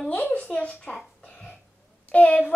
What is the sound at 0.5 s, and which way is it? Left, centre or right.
Speech, left.